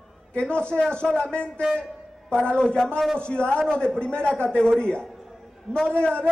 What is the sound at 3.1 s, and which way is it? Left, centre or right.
A man's voice, centre.